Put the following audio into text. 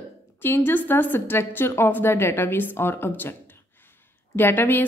Changes the structure of the database or object. Database.